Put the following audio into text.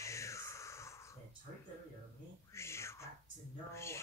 네, 절대로 여러분이 got to know.